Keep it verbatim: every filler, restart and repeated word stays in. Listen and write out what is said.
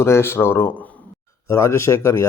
ಸುರೇಶ್ ರವರು, ರಾಜಶೇಖರ್.